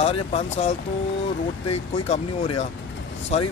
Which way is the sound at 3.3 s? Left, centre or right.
Left.